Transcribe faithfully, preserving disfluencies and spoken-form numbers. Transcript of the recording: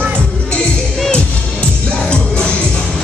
Left foot again.